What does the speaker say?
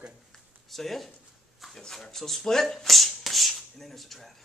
Okay. Say it? Yes, sir. So split, and then there's a trap.